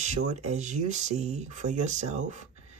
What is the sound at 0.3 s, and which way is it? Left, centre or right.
Speech, right.